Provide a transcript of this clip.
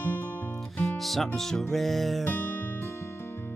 Something so rare.